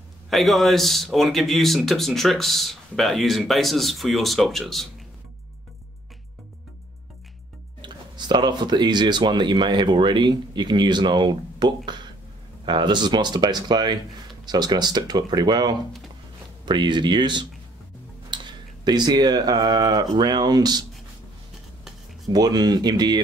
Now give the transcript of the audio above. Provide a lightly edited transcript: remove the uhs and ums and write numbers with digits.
Hey guys, I want to give you some tips and tricks about using bases for your sculptures. Start off with the easiest one that you may have already. You can use an old book. This is Monster Base Clay, so it's going to stick to it pretty well. Pretty easy to use. These here are round wooden MDF.